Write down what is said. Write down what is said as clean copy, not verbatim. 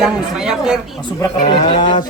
Mayap, sir. Sobra ka. Ah.